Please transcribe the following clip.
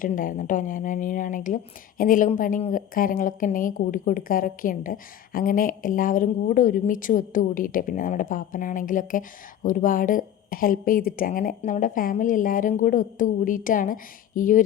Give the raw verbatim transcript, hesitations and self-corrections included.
ഉണ്ടായിരുന്നു കേട്ടോ. ഞാനും അനിയനാണെങ്കിലും എന്തെങ്കിലും പണി കാര്യങ്ങളൊക്കെ ഉണ്ടെങ്കിൽ കൂടി കൊടുക്കാറൊക്കെ ഉണ്ട്. അങ്ങനെ എല്ലാവരും കൂടെ ഒരുമിച്ച് ഒത്തുകൂടിയിട്ട്, പിന്നെ നമ്മുടെ പാപ്പനാണെങ്കിലൊക്കെ ഒരുപാട് ഹെൽപ്പ് ചെയ്തിട്ട്, അങ്ങനെ നമ്മുടെ ഫാമിലി എല്ലാവരും കൂടെ ഒത്തുകൂടിയിട്ടാണ് ഈ ഒരു.